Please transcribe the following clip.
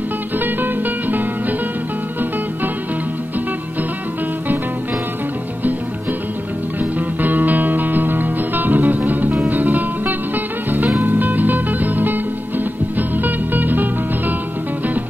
(no speech)